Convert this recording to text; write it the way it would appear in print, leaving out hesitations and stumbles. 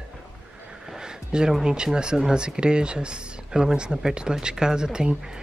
Geralmente nas igrejas, pelo menos na perto de lá de casa, tem.